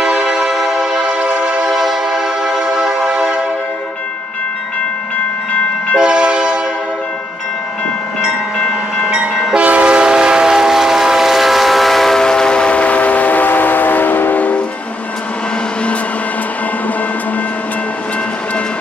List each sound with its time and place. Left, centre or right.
0.0 s music: centre
5.9 s train: centre
9.0 s train: right
9.3 s train: centre
9.6 s train: right; by 14.6 s left